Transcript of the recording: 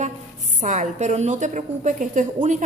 sal, pero no te preocupes que esto es únicamente